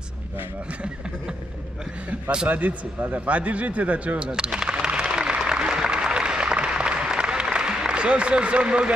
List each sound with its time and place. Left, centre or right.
2.4 s a man's voice: right
4.2 s speech: right
4.6 s a sound: right
5.5 s applause: right